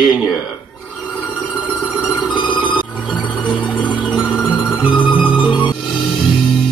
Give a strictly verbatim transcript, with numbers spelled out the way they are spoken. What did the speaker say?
(no speech)